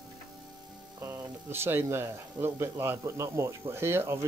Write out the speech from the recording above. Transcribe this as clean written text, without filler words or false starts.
And the same there, a little bit live, but not much. But here, obviously,